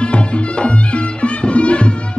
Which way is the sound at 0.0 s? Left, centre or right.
Left.